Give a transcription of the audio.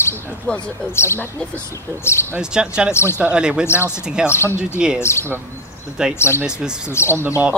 It was a magnificent building. As Janet pointed out earlier, we're now sitting here 100 years from the date when this was sort of on the market.